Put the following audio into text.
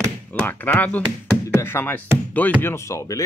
Lacrado e deixar mais 2 dias no sol, beleza?